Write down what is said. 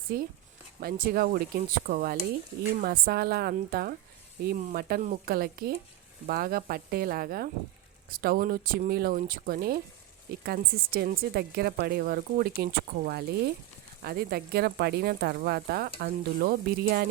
మంచిగా ఉడికించుకోవాలి. ఈ మసాలా అంతా ఈ మటన్ ముక్కలకి బాగా పట్టేలాగా స్టవ్ను చిమ్మీలో ఉంచుకొని ఈ కన్సిస్టెన్సీ దగ్గర పడే వరకు ఉడికించుకోవాలి. అది దగ్గర పడిన తర్వాత అందులో బిర్యానీ.